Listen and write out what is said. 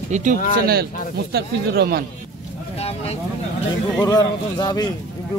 YouTube channel Mustafizur Rahman. Dimpu বড়ুয়ার মতন যাবি।